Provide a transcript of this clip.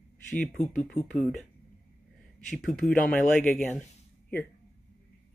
She poo-poo-poo-pooed. She poo-pooed on my leg again. Here.